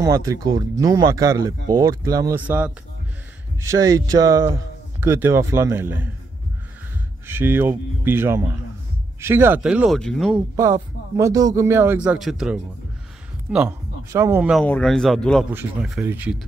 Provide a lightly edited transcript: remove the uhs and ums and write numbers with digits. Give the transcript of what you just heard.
Numai tricouri, numai care le port, le-am lăsat. Și aici câteva flanele și o pijama. Și gata, e logic, nu? Paf, mă duc, îmi iau exact ce trebuie. No. Și mi-am organizat dulapul și sunt mai fericit.